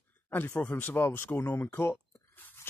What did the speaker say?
Andy Frost from Survival School, Norman Court.